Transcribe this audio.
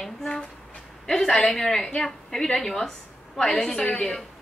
No. You're just eyeliner, right? Yeah. Have you done yours? What eyeliner do you get?